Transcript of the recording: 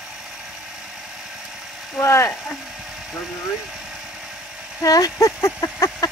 What? Submarine.